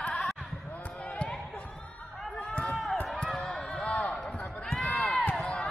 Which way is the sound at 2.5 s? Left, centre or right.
Left.